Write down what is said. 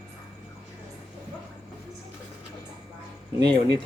นี่วันนี้